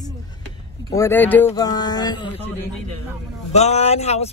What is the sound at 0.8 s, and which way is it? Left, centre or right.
Speech, centre.